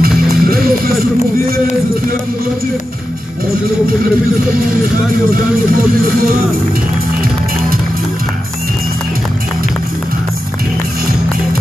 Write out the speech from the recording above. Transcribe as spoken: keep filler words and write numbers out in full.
Трето успешно повдигане за Стоян Тодорчев. Може да го подкрепите с аплодисменти, уважаеми госпожи и господа.